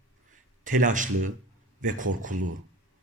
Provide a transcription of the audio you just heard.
Telaşlı ve korkulu.